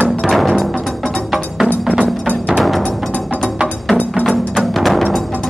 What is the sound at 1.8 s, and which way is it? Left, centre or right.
Music, centre.